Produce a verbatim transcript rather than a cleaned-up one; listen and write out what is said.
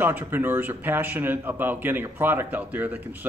Entrepreneurs are passionate about getting a product out there that can